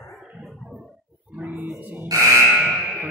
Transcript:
Three teams.